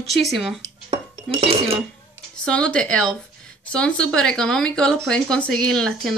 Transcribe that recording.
Muchísimo, muchísimo. Son los de ELF. Son súper económicos, los pueden conseguir en las tiendas.